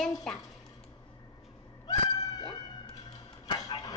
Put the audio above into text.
¿Ya?